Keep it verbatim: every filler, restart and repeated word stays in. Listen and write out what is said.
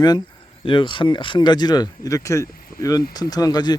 한, 한 가지를 이렇게 이런 튼튼한 가지.